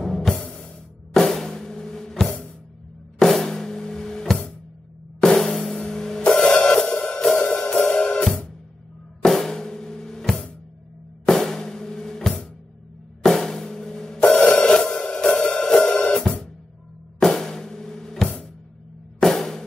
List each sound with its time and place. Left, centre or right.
0.0 s music: centre
1.1 s drum kit: centre
5.2 s music: centre
9.2 s drum kit: centre
13.2 s music: centre
15.3 s cymbal: centre
17.2 s drum kit: centre
19.1 s music: centre